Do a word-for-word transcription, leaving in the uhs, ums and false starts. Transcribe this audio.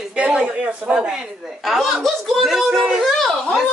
There go your answer. Bye-bye. What, what's going on over here? Hold